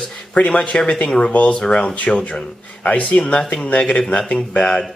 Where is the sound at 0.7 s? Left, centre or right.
Left.